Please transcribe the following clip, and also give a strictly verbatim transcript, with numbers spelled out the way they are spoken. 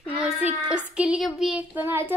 मौसी उसके लिए भी एक बना दो।